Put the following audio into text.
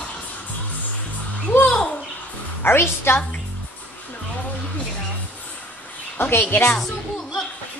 Whoa! Are we stuck? No, you can get out. Okay, get out. This is so cool. Look.